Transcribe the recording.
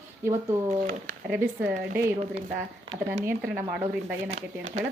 ಇವತ್ತು rabies day ಇರೋದ್ರಿಂದ ಅದನ್ನು ನಿಯಂತ್ರಣ ಮಾಡೋದ್ರಿಂದ ಏನಾಕೈತಿ ಅಂತ ಹೇಳಿದ್ರೆ.